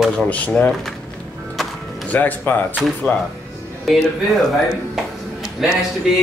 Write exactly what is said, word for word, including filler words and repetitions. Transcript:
On the snap. Zach's Pie, two fly. We in the Ville, baby. Nash to be.